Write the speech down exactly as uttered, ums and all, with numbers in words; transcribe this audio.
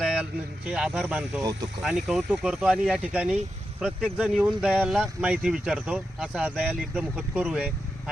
दयालचे आभार मानतो कौतुक करतो. आणि कौतुक करतो आणि या ठिकाणी प्रत्येकजण येऊन दयालला माहिती विचारतो. असा हा दयाल एकदम होतकरू आहे.